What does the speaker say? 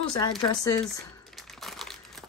Those addresses.